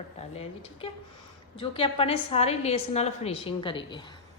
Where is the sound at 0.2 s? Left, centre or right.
Centre.